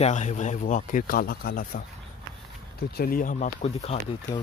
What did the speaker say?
क्या है वो आखिर काला काला सा। तो चलिए हम आपको दिखा देते हैं।